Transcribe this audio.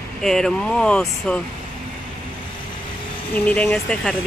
Hermoso. Y miren este jardín.